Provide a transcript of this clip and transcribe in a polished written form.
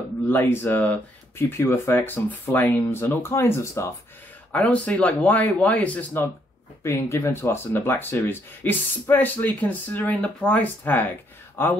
Laser pew pew effects and flames and all kinds of stuff. I don't see, like, why is this not being given to us in the Black Series, especially considering the price tag? I